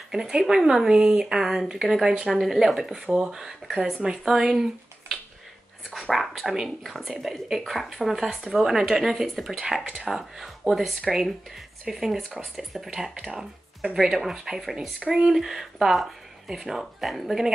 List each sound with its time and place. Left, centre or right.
0.1 s speech: centre
5.9 s a sound: centre
6.1 s speech: centre
13.3 s speech: right
13.9 s speech: centre
15.0 s speech: centre